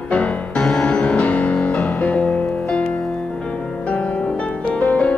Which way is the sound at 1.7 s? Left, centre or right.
Centre.